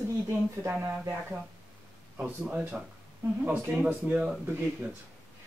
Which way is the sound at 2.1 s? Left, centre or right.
Centre.